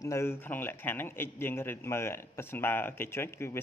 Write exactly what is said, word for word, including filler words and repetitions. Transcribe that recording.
នៅក្នុងលក្ខខណ្ឌហ្នឹង x យើងរឹតមើលបើសិនបើគេចុចគឺវា។